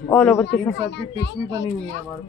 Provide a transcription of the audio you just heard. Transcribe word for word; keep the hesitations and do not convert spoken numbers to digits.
All over के साथ। इन सब की पिक्स भी बनी हुई है हमारे।